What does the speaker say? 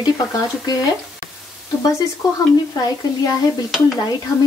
पका चुके हैं। तो बस इसको हमने फ्राई कर लिया है, बिल्कुल लाइट हमें।